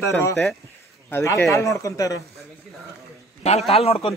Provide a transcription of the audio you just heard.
ಅಂತೆ. ಅದಕ್ಕೆ ಕಾಲ್ ನೋಡ್ಕೊಂತಾರ, ಕಾಲ್ ನೋಡ್ಕೊಂತ.